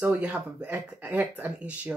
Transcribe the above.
So je hebt echt een issue.